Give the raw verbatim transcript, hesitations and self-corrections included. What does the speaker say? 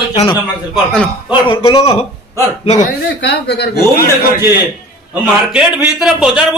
ଆନ। ଆନ। ଲଗ। ଲଗ। ବୁମ୍ ଦେଖୁଛେ ମାର୍କେଟ ଭିତରେ ବଜାର।